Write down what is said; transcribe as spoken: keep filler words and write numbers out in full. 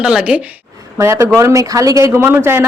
লাগে, মানে এত গরমে খালি গায়ে ঘুমানো যায় না।